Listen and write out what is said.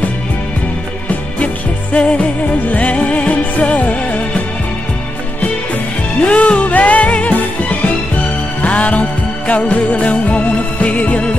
Your kisses answer. No, babe, I don't think I really wanna feel your